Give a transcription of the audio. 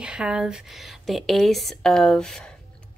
Have the Ace of